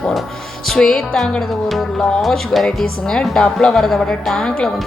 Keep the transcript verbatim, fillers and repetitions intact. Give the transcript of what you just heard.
போகிறோம். ஸ்வேதாங்கிறது ஒரு லார்ஜ் வெரைட்டிஸுங்க. டப்பில் வரதை விட டேங்க்கில் வந்து.